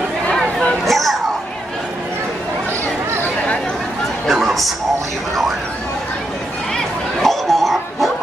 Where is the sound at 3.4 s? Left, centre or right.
Centre.